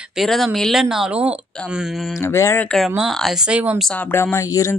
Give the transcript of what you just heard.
விரதம் இல்லைன்னாலும் வியாழக்கிழமை அசைவம் சாப்பிடாம இருந்து.